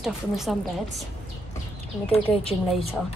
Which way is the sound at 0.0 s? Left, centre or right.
Centre.